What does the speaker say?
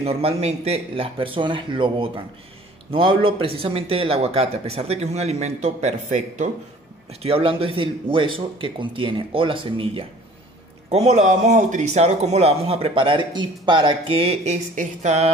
Normalmente las personas lo botan. No hablo precisamente del aguacate, a pesar de que es un alimento perfecto, estoy hablando es del hueso que contiene o la semilla. ¿Cómo la vamos a utilizar o cómo la vamos a preparar y para qué es esta